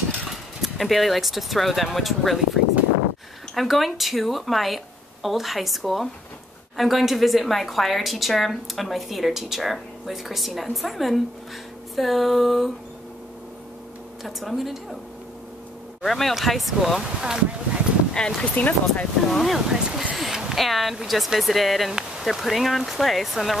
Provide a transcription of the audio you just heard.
And Bailey likes to throw them, which really freaks me out. I'm going to my old high school. I'm going to visit my choir teacher and my theater teacher with Christina and Simon. So that's what I'm gonna do. We're at my old high school. And Christina's old high school. My old high school. And we just visited, and they're putting on play, so in the